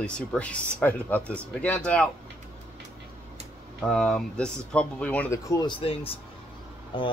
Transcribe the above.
Super excited about this. If you can't tell. This is probably one of the coolest things.